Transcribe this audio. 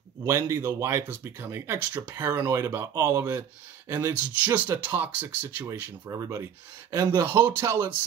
Wendy, the wife, is becoming extra paranoid about all of it. And it's just a toxic situation for everybody. And the hotel itself